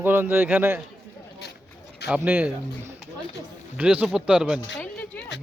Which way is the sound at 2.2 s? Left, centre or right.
Right.